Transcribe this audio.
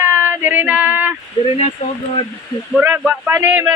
Diri na. Diri na sugod. Murag wa pa ni.